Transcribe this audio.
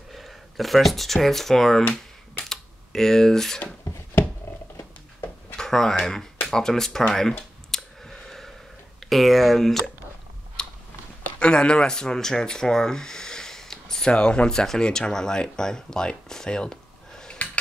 The first to transform is Prime, Optimus Prime. And then the rest of them transform. So, one second, I need to turn my light. My light failed.